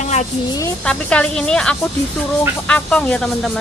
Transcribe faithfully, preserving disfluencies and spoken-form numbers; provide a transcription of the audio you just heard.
Lagi, tapi kali ini aku disuruh Akong ya teman-teman.